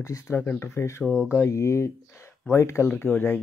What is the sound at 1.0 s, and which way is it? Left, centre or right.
Speech, centre.